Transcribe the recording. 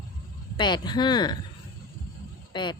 85 8